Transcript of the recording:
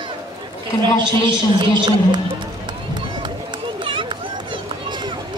Congratulations, dear children.